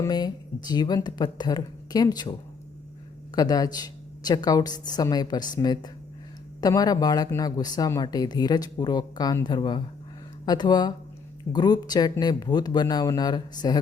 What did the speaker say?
તમે જીવંત પથ્થર કેમ છો? કદાચ ચેકઆઉટ સમય પર સ્મિત, તમારા બાળકના ગુસ્સા માટે ધીરજપૂર્વક કાન ધરવા અથવા ગ્રુપ ચેટને ભૂત બનાવનાર.